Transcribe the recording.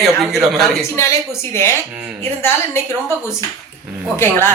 அப்படிங்கிற மாதிரி. கவுச்சினாலே குசிதே, இருந்தாலும் இன்னைக்கு ரொம்ப குசி. ஓகேங்களா?